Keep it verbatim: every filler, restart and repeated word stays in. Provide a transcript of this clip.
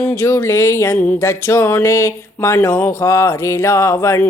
ಮಂಜುಳೆಯಂದ ಚೋಣೆ ಮನೋಹಾರಿ Lavanya.